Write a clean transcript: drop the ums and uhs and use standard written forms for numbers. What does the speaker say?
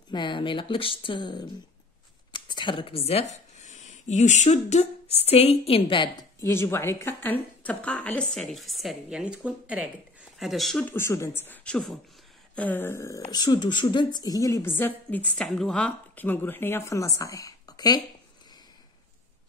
ما يلقلكش تتحرك بزاف. You should stay in bed، يجب عليك أن تبقى على السرير، في السرير يعني تكون راقد. هذا should و shouldn't. شوفوا should و shouldn't هي اللي بزاف اللي تستعملوها كما نقولوا حنايا في النصائح. Okay.